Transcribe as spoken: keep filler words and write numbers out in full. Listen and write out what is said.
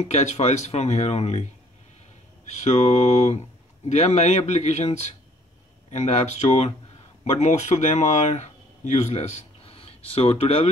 Catch files from here only. So there are many applications in the App Store, but most of them are useless. So today I will